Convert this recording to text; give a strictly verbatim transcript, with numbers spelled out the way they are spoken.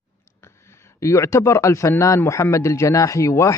يعتبر الفنان محمد الجناحي واحد.